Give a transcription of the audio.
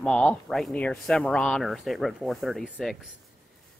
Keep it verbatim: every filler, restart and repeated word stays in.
Mall, right near Cimarron or State Road four thirty-six.